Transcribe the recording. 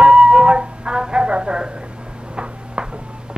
Voice I've ever heard.